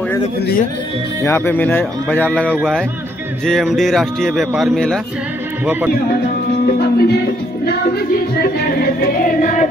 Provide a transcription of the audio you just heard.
ये देख लीजिए यहाँ पे मीना बाजार लगा हुआ है, JMD राष्ट्रीय व्यापार मेला। वह पर।